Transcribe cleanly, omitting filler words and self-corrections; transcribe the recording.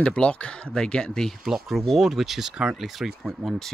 A block, they get the block reward, which is currently 3.12